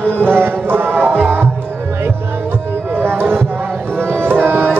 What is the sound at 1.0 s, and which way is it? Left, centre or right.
Music, right.